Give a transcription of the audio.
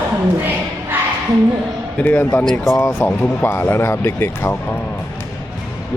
พี่เดือนตอนนี้ก็2 ทุ่มกว่าแล้วนะครับ เด็กๆเขาก็